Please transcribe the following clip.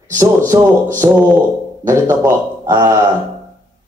So, ganito po.